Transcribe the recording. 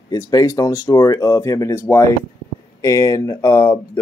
It's based on the story of him and his wife. And the